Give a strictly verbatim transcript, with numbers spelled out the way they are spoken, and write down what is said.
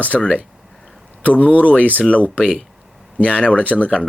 മാസ്റ്ററുടെ തൊണ്ണൂറ് വയസ്സുള്ള ഉപ്പയെ ഞാനവിടെ ചെന്ന് കണ്ട.